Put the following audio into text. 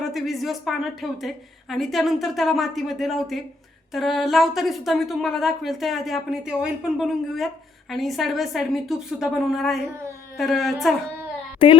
ते 20 दिवस पाण्यात ठेवते आणि त्यानंतर त्याला मातीमध्ये लावते. तर लावताना सुद्धा मी तुम्हाला दाखवेल. त्याआधी आपण इथे ऑइल पण बनवून घेऊयात आणि side by side मी तूपसुद्धा बनवणार आहे. तर चला. तेल.